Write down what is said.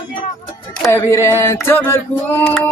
ቀቢረ እንተበልኩ።